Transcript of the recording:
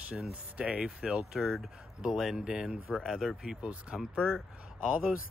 Stay filtered, blend in for other people's comfort. All those